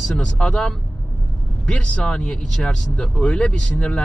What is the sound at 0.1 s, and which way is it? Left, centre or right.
Speech, centre.